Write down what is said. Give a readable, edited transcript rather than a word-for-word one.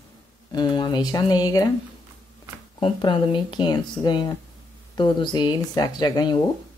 Uma ameixa negra. Comprando 1.500, ganha todos eles, será que já ganhou?